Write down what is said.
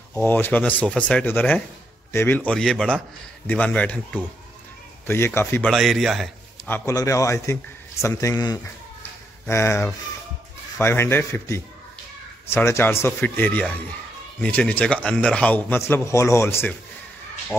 और उसके बाद में सोफ़ा सेट उधर है, टेबल, और ये बड़ा दीवान बैठन 2। तो ये काफ़ी बड़ा एरिया है। आपको लग रहा हो I think something 550, 450 feet area है ये, नीचे नीचे का, अंदर हाउ मतलब हॉल हॉल सिर्फ।